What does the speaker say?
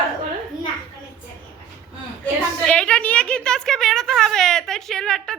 না, কোনো ইচ্ছা নেই। এইটা নিয়ে কিন্তু আজকে বেরোতে হবে, তাই ট্রেলারটা।